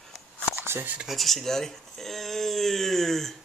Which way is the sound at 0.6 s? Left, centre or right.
Right.